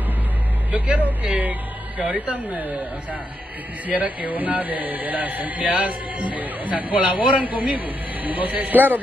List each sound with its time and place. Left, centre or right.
0.9 s a man's voice: right
3.8 s a man's voice: right